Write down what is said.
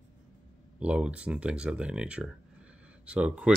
loads and things of that nature. So quick.